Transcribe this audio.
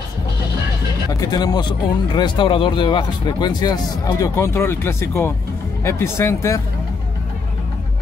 Aquí tenemos un restaurador de bajas frecuencias, Audio Control, el clásico Epicenter.